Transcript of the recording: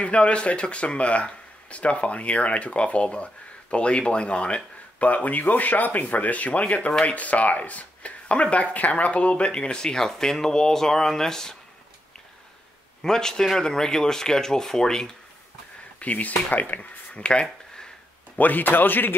You've noticed I took some stuff on here and I took off all the labeling on it. But when you go shopping for this, you want to get the right size. I'm going to back the camera up a little bit. You're going to see how thin the walls are on this. Much thinner than regular Schedule 40 PVC piping, okay? What he tells you to